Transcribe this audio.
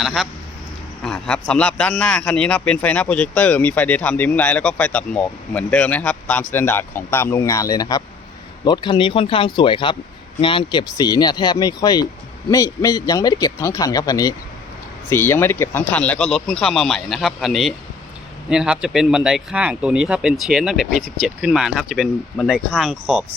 นะครับ ครับสำหรับด้านหน้าคันนี้นะครับเป็นไฟหน้าโปรเจคเตอร์มีไฟ daytime dimming light แล้วก็ไฟตัดหมอกเหมือนเดิมนะครับ ตาม standard ของตามโรงงานเลยนะครับ รถคันนี้ค่อนข้างสวยครับ งานเก็บสีเนี่ยแทบไม่ค่อยไม่ยังไม่ได้เก็บทั้งคันครับคันนี้ สียังไม่ได้เก็บทั้งคัน แล้วก็รถเพิ่งเข้ามาใหม่นะครับคันนี้ นี่นะครับจะเป็นบันไดข้างตัวนี้ถ้าเป็น change ตั้งแต่ปี 17 ขึ้นมานะครับ จะเป็นบันไดข้างขอบ